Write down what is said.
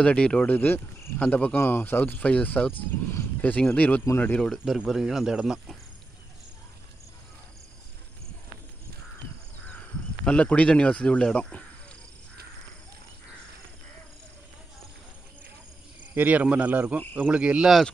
அடி ரோடு இது. அந்த பக்கம் சவுத் ஃபேஸிங் வந்து 23 அடி ரோடு. இதற்கு பாருங்க, அந்த இடம் தான். நல்ல குடி தண்ணி வசதி உள்ள இடம். ஏரியா ரொம்ப நல்லாயிருக்கும். உங்களுக்கு எல்லா